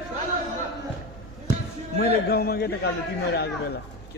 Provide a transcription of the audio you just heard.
मैले गाउँमा के त कालो तिमीहरू आएको बेला।